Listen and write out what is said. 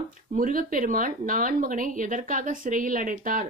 முருகப்பெருமான் நான்முகனை எதற்காக சிறையில் அடைத்தார்?